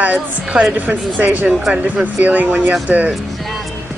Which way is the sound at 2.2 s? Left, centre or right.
Right.